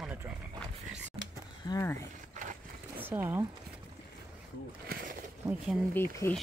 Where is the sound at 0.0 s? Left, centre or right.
Centre.